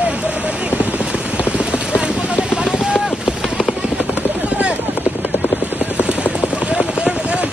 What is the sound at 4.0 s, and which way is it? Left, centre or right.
Helicopter, right.